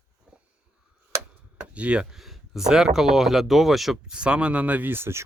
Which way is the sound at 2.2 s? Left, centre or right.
Centre.